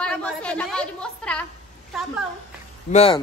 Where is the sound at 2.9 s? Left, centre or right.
Centre.